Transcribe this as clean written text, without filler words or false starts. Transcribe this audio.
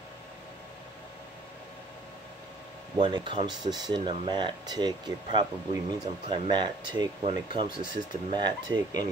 When it comes to cinematic, it probably means I'm climatic. When it comes to systematic, any